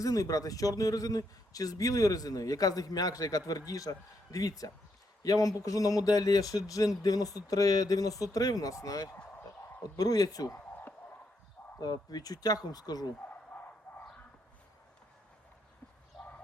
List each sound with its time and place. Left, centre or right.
0.0 s speech: left
11.8 s speech: left
13.5 s bow-wow: centre